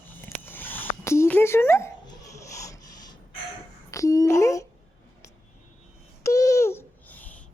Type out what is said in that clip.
কি লে সোনা, কি লে?